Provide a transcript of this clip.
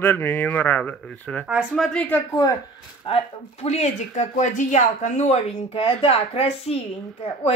Мне не нравится. А смотри, какой пледик, какое одеялко новенькое, да, красивенькое. Ой.